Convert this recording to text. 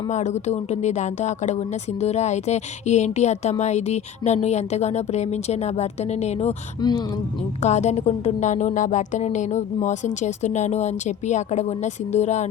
అడుగుతూ ఉంటుంది. దాంతో అక్కడ ఉన్న సింధూర అయితే ఏంటి అత్తమ్మ ఇది, నన్ను ఎంతగానో ప్రేమించే నా భర్తను నేను కాదనుకుంటున్నాను, నా భర్తను నేను మోసం చేస్తున్నాను అని చెప్పి అక్కడ ఉన్న సింధూర.